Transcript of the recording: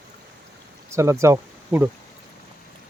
चला जाऊ पुढं.